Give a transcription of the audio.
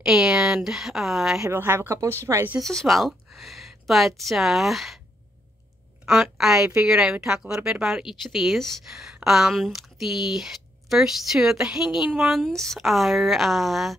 And I will have a couple of surprises as well. But I figured I would talk a little bit about each of these. The first two of the hanging ones are